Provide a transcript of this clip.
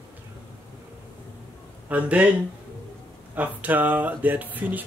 And then after they had finished